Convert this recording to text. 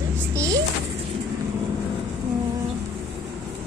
Stitch.